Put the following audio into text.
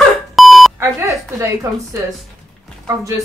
I guess today consists of just